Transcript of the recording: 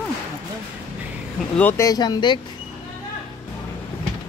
Rotation देख।